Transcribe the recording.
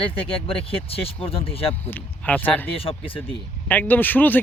থেকে একবারে ক্ষেত শেষ পর্যন্ত হিসাব করি। আচ্ছা। সার দিয়ে সবকিছু দিয়ে একদম শুরু থেকে।